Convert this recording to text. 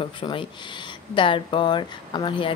সবসময়। তারপর আমার হেয়ার।